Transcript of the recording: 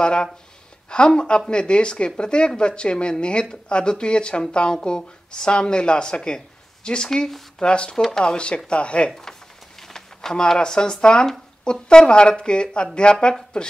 द्वारा हम अपने देश के प्रत्येक बच्चे में निहित अद्वितीय क्षमताओं को सामने ला सकें, जिसकी राष्ट्र को आवश्यकता है। हमारा संस्थान उत्तर भारत के अध्यापक।